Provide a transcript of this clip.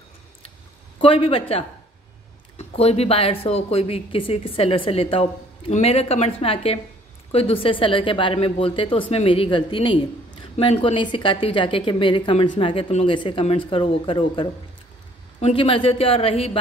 कोई भी बच्चा, कोई भी बायर्स हो, कोई भी किसी सेलर से लेता हो, मेरे कमेंट्स में आके कोई दूसरे सेलर के बारे में बोलते तो उसमें मेरी गलती नहीं है। मैं उनको नहीं सिखाती हूँ जाके कि मेरे कमेंट्स में आके तुम लोग ऐसे कमेंट्स करो, वो करो, वो करो, उनकी मर्जी होती है। और रही।